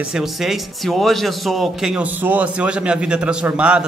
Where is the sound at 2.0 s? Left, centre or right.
Right.